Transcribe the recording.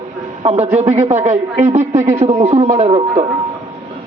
আমরা যেদিকে তাকাই এই দিক থেকে শুধু মুসলমানের রক্ত।